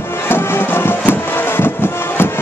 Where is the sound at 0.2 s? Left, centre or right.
Left.